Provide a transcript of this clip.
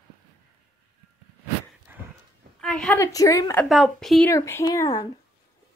I had a dream about Peter Pan.